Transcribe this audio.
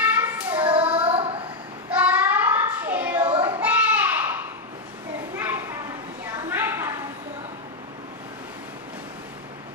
Go to bed. Good night, Papa. Good night, Papa.